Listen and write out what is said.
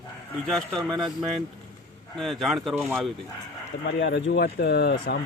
Disaster મેનેજમેન્ટને જાણ કરવામાં આવી હતી. તમારી આ રજૂઆત.